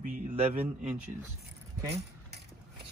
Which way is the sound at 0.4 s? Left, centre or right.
Centre.